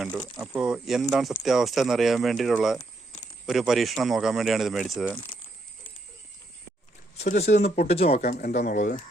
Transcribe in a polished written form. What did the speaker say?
കണ്ടു. അപ്പോൾ എന്താണ് സത്യാവസ്ഥ എന്നറിയാൻ വേണ്ടിയിട്ടുള്ള ഒരു പരീക്ഷണം നോക്കാൻ വേണ്ടിയാണ് ഇത് മേടിച്ചത്. സോ ജസ്റ്റ് ഇതൊന്ന് പൊട്ടിച്ച് നോക്കാം എന്താണെന്നുള്ളത്.